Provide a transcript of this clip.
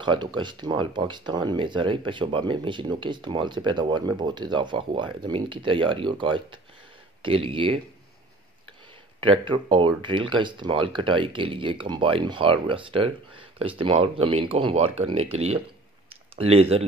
खादों का इस्तेमाल। पाकिस्तान में ज़राई शोबा में मशीनों के इस्तेमाल से पैदावार में बहुत इजाफ़ा हुआ है। ज़मीन की तैयारी और काश्त के लिए ट्रैक्टर और ड्रिल का इस्तेमाल, कटाई के लिए कंबाइन हार्वेस्टर का इस्तेमाल, ज़मीन को हमवार करने के लिए लेज़र।